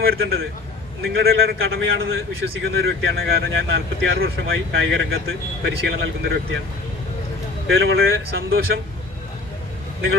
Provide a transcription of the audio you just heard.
വരുത്തേണ്ടത് നിങ്ങളുടെ എല്ലാവരും കടമയാണെന്ന് വിശ്വസിക്കുന്ന ഒരു വ്യക്തിയാണ്. കാരണം ഞാൻ 46 വർഷമായി കായിക രംഗത്ത് പരിശീലനം നൽകുന്ന ഒരു വ്യക്തിയാണ്. ഇതിൽ വളരെ സന്തോഷം. നിങ്ങൾ.